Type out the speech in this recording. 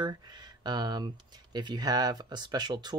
If you have a special tool.